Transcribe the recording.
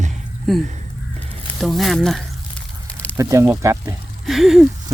ตัวงามเนาะ เพิ่นจังบ่กัดเด้